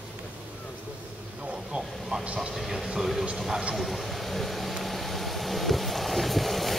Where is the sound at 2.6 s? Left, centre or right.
Centre.